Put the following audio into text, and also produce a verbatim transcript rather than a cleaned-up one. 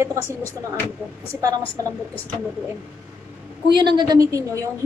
Ito kasi gusto ng amo ko. Kasi parang mas malambot kasi itong lutuin. Kung yun ang gagamitin nyo, yung